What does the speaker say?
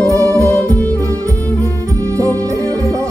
ชมแล้วให้